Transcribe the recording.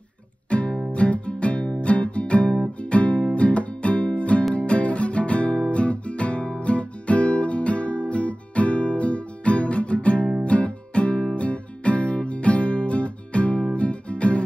(no speech)